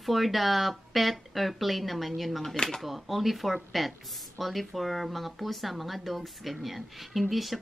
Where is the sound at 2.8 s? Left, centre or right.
Centre.